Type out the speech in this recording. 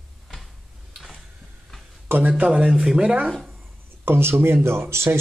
Conectada la encimera, consumiendo 6